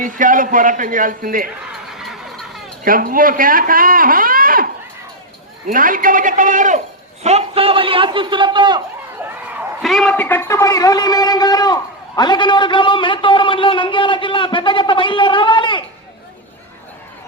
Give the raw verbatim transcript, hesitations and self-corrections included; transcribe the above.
నిమిషాలు పోరాటం చేయాల్సిందే. చెవ్వు కేక ఆహా! నాలుగవ జత వారు సోత్సావలి ఆశీస్సులతో శ్రీమతి కట్టుబడి రోలీ మేడం గారు, అలగనూరు గ్రామం, మిడుతూరు మండలం, నంద్యాల జిల్లా. పెద్ద జత బయలుదేరి రావాలి.